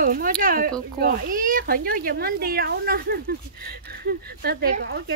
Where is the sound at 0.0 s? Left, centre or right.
Right.